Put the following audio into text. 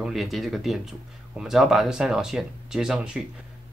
用连接这个电阻，我们只要把这三条线接上去。